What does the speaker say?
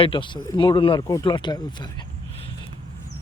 Right వస్తుంది. 3.5 కోట్లు అట్లా వెళ్తుంది.